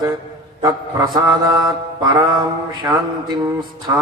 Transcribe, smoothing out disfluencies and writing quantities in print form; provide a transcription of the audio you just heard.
ತತ್ಪ್ರಸಾದಾತ್ ಪರಾಂ ಶಾಂತಿಂ.